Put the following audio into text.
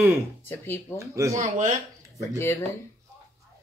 to people. Listen. You weren't what? Forgiving.